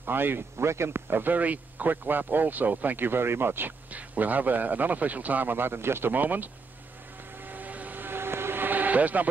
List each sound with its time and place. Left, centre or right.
0.0 s speech: right
0.7 s speech: right
3.9 s speech: right
7.4 s vehicle: right